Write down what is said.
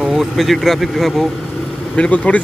तो उस पर जी ट्रैफिक जो है वो बिल्कुल थोड़ी।